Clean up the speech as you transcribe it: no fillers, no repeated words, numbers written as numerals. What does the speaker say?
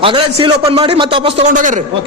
ಆಗಲೇ seal open ಮಾಡಿ ಮತ್ತೆ ವಾಪಸ್ ತಗೊಂಡೋಗ್ಯಾರ್ರಿ.